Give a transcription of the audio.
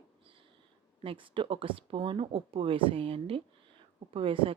Next ఒక spoon ఉప్పు వేసేయండి. ఉప్పు వేసాక.